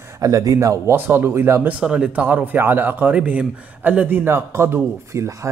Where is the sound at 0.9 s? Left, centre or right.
Right.